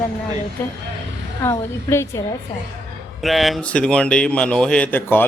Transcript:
అడిగితే ఇప్పుడే ఇచ్చారా సార్? ఫ్రెండ్స్, ఇదిగోండి మా నోహి అయితే కాల్.